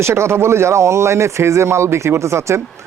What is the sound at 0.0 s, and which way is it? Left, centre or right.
A man's voice, right.